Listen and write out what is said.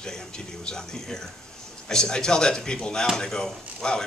Day MTV was on the air. I tell that to people now and they go, wow,